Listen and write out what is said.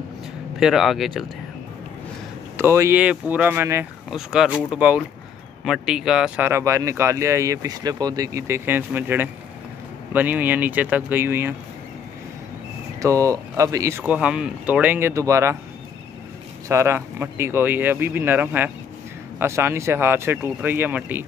फिर आगे चलते हैं। तो ये पूरा मैंने उसका रूट बाउल मट्टी का सारा बाहर निकाल लिया है। ये पिछले पौधे की देखें, इसमें जड़ें बनी हुई हैं, नीचे तक गई हुई हैं। तो अब इसको हम तोड़ेंगे दोबारा सारा मट्टी को। ये अभी भी नरम है, आसानी से हाथ से टूट रही है मट्टी।